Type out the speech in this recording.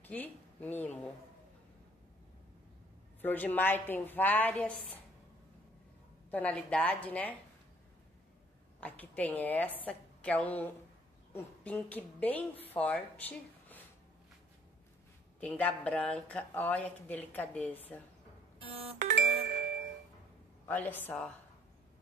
Que mimo. Flor de Maio tem várias tonalidades, né? Aqui tem essa, que é um pink bem forte. Tem da branca, olha que delicadeza. Olha só.